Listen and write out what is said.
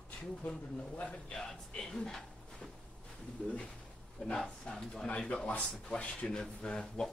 211 yards in. And now you've got to ask the question of what